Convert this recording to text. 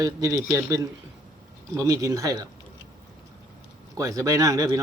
นี่เปลี่ยนเป็น บ่มีถิ่นไทยแล้ว ก้อยใส่ใบนางเด้อพี่น้อง.